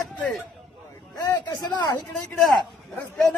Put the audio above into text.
लागतंय. ए, कशाला इकडे इकडे रस्त्याने.